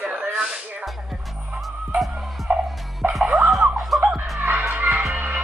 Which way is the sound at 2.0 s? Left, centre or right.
Centre.